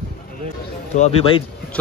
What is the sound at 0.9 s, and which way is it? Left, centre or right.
Speech, left.